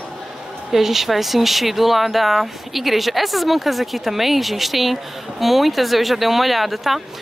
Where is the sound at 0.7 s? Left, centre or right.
Centre.